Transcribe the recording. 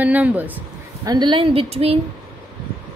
Numbers. Underline between.